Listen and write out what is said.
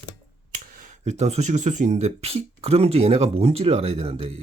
일단 수식을 쓸 수 있는데 P, 그러면 이제 얘네가 뭔지를 알아야 되는데.